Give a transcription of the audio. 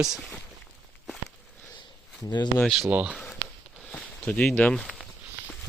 Не знайшла. Тоді йдемо.